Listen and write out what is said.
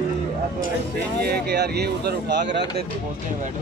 अब सीन ये है कि यार ये उधर उठा के रख दे, पहुँचने बैठो।